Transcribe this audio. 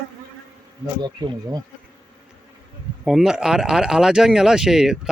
Bunları da atıyorum o zaman. Onlar alacaksın ya la şeyi.